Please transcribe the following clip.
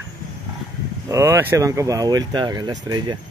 Oh, ese banco va a vuelta, acá es la estrella.